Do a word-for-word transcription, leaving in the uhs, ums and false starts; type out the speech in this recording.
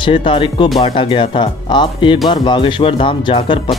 छह तारीख को बांटा गया था। आप एक बार बागेश्वर धाम जाकर।